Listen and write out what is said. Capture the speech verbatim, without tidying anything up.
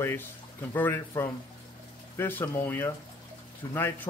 Waste converted from fish ammonia to nitrate.